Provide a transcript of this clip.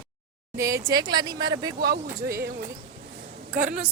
ને જેકલાની મારે ભેગું આવવું જોઈએ એવું નહીં. ઘરનું.